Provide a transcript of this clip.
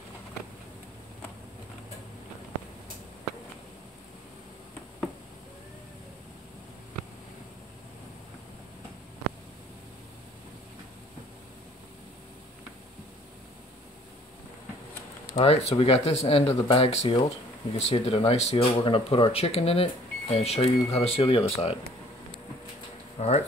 Alright, so we got this end of the bag sealed. You can see it did a nice seal. We're going to put our chicken in it and show you how to seal the other side. Alright,